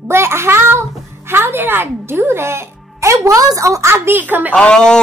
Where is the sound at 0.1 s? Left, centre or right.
Right.